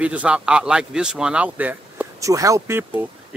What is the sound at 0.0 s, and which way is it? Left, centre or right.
Speech, centre.